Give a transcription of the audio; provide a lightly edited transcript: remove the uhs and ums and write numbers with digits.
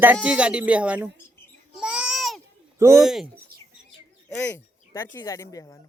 તાર ચી ગાડી બેહવાનું? એ, તાર ચી ગાડી બેહવાનું?